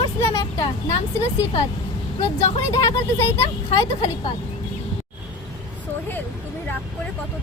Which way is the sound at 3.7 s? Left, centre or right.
Left.